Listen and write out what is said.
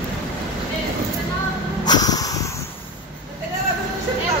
Não tem nada a ver com.